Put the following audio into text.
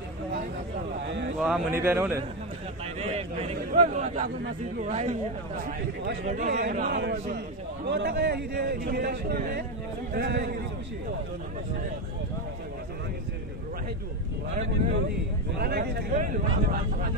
बा मोनहैबायानो हनै।